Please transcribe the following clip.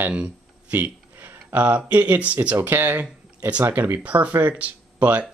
10 feet. It's okay. It's not going to be perfect, but